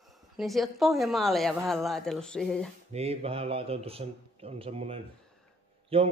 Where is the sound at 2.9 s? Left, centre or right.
Right.